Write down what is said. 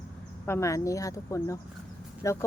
ประมาณนี้ค่ะทุกคนเนาะ แล้วก็